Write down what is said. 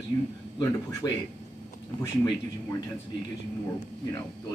You learn to push weight, and pushing weight gives you more intensity, it gives you more, you know,